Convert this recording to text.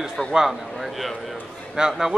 For a while now, right? Yeah. Now, what